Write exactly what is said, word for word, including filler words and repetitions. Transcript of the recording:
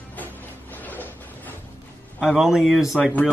I've only used like real